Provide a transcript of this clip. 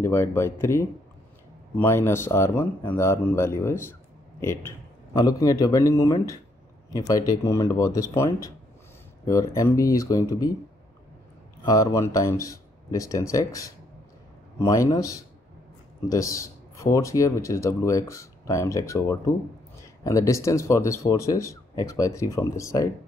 Divide by 3 minus R1, and the R1 value is 8. Now looking at your bending moment, if I take moment about this point, your MB is going to be R1 times distance x minus this force here, which is Wx times x over 2, and the distance for this force is x by 3 from this side.